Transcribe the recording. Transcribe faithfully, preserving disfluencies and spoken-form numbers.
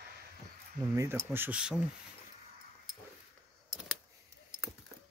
No meio da construção.